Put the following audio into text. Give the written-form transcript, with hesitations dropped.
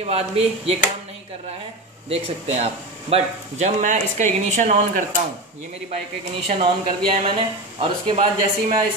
बाद भी ये काम नहीं कर रहा है, देख सकते हैं आप। बट जब मैं इसका इग्निशन ऑन करता हूँ, ये मेरी बाइक का इग्निशन ऑन कर दिया है मैंने, और उसके बाद जैसे ही मैं